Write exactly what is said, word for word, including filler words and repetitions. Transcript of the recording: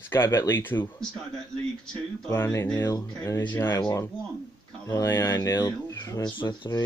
Sky Bet League Two. Sky Bet League Two, Barnet nil, Cambridge United one, L A I nil, Portsmouth three.